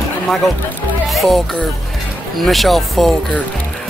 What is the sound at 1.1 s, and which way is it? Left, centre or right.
Speech, centre.